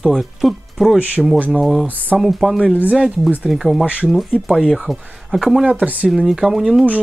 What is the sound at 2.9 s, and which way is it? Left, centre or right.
Speech, right.